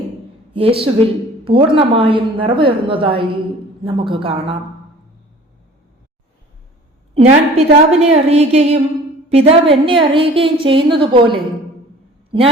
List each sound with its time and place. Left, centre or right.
0.5 s a woman's voice: right
7.1 s a woman's voice: right